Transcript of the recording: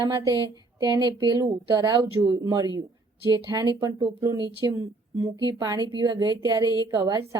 તેને પેલું તળાવ મળ્યું. જેઠાણી પણ ટોપલો નીચે મૂકી પાણી પીવા ગઈ ત્યારે એક અવાજ.